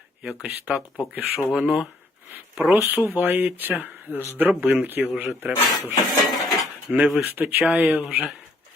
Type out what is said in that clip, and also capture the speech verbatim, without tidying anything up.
Якось так поки що воно просувається. З драбинки вже треба, тож не вистачає вже.